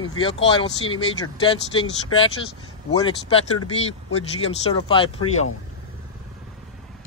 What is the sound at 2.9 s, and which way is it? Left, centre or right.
Speech, centre.